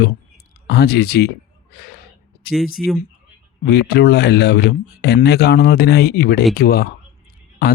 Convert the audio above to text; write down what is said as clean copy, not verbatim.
ആ ചേച്ചി, ചേച്ചിയും വീട്ടിലുള്ള എല്ലാവരും എന്നെ കാണുന്നതിനായി ഇവിടേക്ക് വാ.